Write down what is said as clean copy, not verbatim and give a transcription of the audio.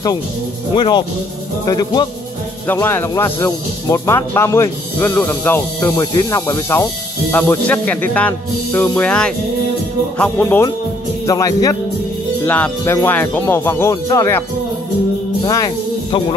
Thùng nguyên hộp từ Trung Quốc. Dòng loa này dòng loa sử dụng một bát 30 gân lụa tẩm dầu từ 19 học 76 và một chiếc kèn titan từ 12 học 44. Dòng này thứ nhất là bề ngoài có màu vàng gold rất là đẹp. Thứ hai, thùng của